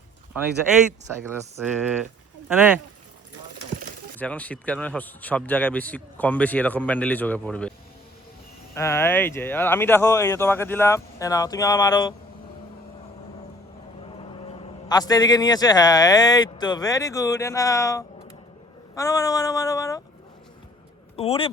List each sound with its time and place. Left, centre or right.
1.2 s a man's voice: centre
4.2 s a man's voice: centre
8.7 s speech: centre
14.8 s speech: centre
21.2 s a man's voice: left